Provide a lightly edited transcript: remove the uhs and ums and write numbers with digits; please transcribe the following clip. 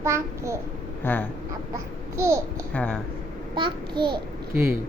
পাখি। হ্যাঁ। পাখি। হ্যাঁ। পাখি। কি?